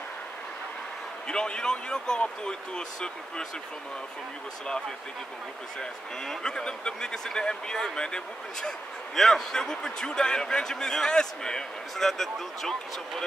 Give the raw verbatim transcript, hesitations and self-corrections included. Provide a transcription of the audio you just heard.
You don't, you don't, you don't go up to to a certain person from uh, from Yugoslavia and think you can whoop his ass, man. Mm-hmm. Look at them, them niggas in the N B A, man. They're whooping, Yeah. they're whooping Judah and Benjamin's Yeah. ass, man. Yeah, man. Isn't that that little Jokic or whatever?